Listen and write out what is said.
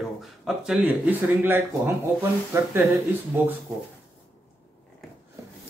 हो। अब चलिए इस रिंग लाइट को हम ओपन करते हैं, इस बॉक्स को।